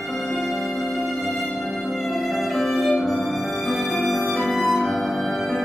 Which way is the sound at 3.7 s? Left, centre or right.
Centre.